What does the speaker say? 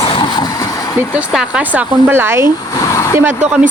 Didto sa takas sa akon balay. Ti maadto kami.